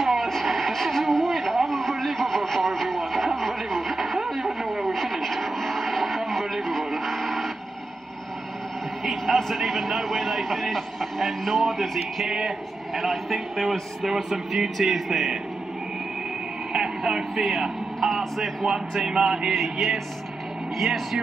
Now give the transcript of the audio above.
For us. This is a win. Unbelievable for everyone. Unbelievable. I don't even know where we finished. Unbelievable. He doesn't even know where they finished, and nor does he care. And I think there were some few tears there. Have no fear. Haas F1 team are here. Yes, yes, you.